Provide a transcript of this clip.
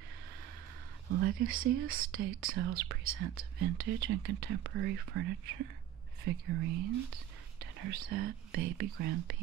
Legacy Estate Sales presents vintage and contemporary furniture, figurines, dinner set, baby grand.